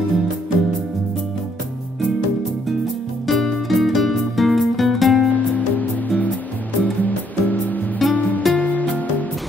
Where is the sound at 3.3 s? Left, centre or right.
Centre.